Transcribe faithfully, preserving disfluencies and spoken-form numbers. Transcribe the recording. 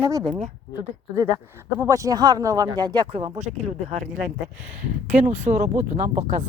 Не вийдемо, ні? Туди, туди, да. До побачення, гарного вам дня. Дякую вам. Боже, які люди гарні, гляньте. Кинув свою роботу, нам показав.